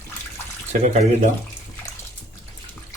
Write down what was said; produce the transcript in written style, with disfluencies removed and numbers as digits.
చక్కగా కడిగిద్దాం.